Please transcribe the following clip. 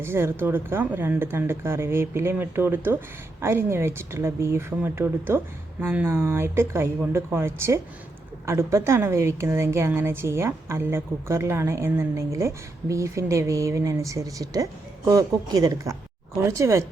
ചേർത്ത് കൊടുക്കാം. 2 തണ്ട് കറിവേപ്പിലയും ഇട്ട് കൊടുത്തു. അരിഞ്ഞു വെച്ചിട്ടുള്ള ബീഫും ഇട്ട് കൊടുത്തു. നന്നായിട്ട് കൈ കൊണ്ട് കുഴച്ച്, അടുപ്പത്താണ് വേവിക്കുന്നതെങ്കിൽ അങ്ങനെ ചെയ്യാം. അല്ല കുക്കറിലാണ് എന്നുണ്ടെങ്കിൽ ബീഫിന്റെ വേവിനനുസരിച്ചിട്ട് കുക്ക് ചെയ്തെടുക്കാം. കുഴച്ച്.